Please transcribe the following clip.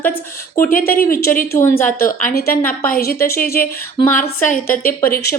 कुठेतरी विचलित होऊन जातं आणि त्यांना पाहिजे तसे जे मार्क्स आहेत तर ते परीक्षेमध्ये.